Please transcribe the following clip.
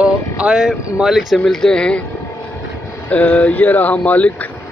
आए मालिक से मिलते हैं। ये रहा मालिक।